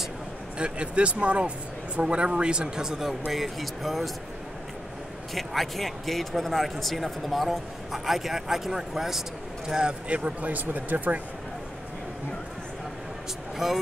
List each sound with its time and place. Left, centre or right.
0.6 s speech: right
3.1 s a man's voice: centre
5.3 s a man's voice: centre; by 11.1 s right
13.6 s a man's voice: centre